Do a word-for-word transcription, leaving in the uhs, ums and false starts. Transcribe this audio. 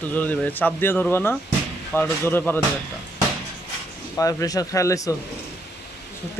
জোরে দিবে, চাপ দিয়ে ধরবা না, পাটা জোরে পাড়া দিবে একটা। পায়ে প্রেশার খেয়াল। সত্যি।